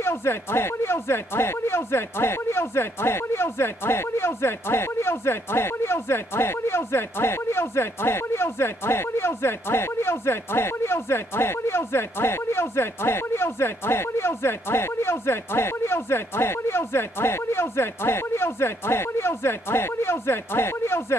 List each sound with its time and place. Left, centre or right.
0.0 s speech: left